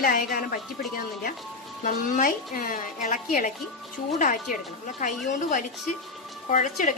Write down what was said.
ആയ കാരണം പറ്റി പിടിക്കണമെന്നില്ല. നന്നായി ഇളക്കി ഇളക്കി ചൂടാറ്റി എടുക്കണം. നമ്മൾ കൈ കൊണ്ട് വലിച്ച് കുഴച്ചെടുക്കണം.